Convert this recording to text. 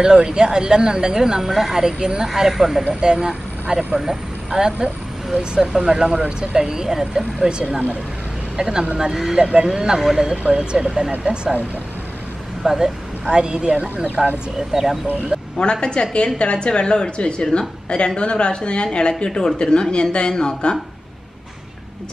വെള്ളം ഒഴിക്കുക. അല്ലെന്നുണ്ടെങ്കിൽ നമ്മൾ അരയ്ക്കുന്ന അരപ്പുണ്ടല്ലോ, തേങ്ങ അരപ്പുണ്ട്, അതിനകത്ത് സ്വല്പം വെള്ളം കൂടെ ഒഴിച്ച് കഴുകി അതിനകത്ത് ഒഴിച്ചിരുന്നാൽ മതി. എന്നിട്ട് നമ്മൾ നല്ല വെണ്ണ പോലെ അത് കുഴച്ചെടുക്കാനായിട്ട് സാധിക്കും. അപ്പം അത് ആ രീതിയാണ് ഇന്ന് കാണിച്ച് തരാൻ പോകുന്നത്. ഉണക്കച്ചക്കയിൽ തിളച്ച വെള്ളം ഒഴിച്ച് വെച്ചിരുന്നു. അത് 2-3 പ്രാവശ്യം ഞാൻ ഇളക്കിയിട്ട് കൊടുത്തിരുന്നു. ഇനി എന്തായെന്ന് നോക്കാം.